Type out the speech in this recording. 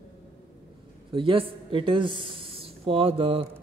So yes, it is for the